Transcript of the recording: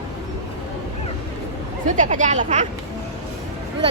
ซื้อจักรยานเหรอคะ?